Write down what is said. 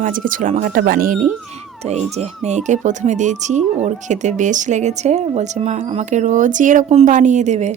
আজকে ছোলা মাখাটা বানিয়ে নিই। তো এই যে মেয়েকে প্রথমে দিয়েছি, ওর খেতে বেশ লেগেছে, বলছে মা আমাকে রোজই এরকম বানিয়ে দেবে।